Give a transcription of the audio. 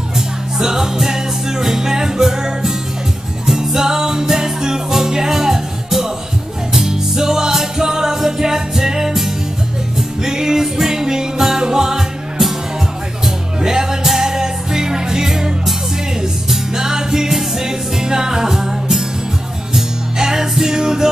Some dance to remember, some dance to forget. Ugh. So I called up the captain, please bring me my wine. We haven't had that spirit here since 1969. And still.